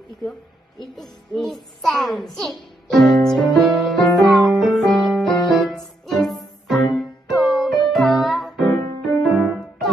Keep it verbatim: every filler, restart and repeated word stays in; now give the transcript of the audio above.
いくよ。いち、に、さん、し、いち、に、さん、し、いち、に、さん、飛ぶか。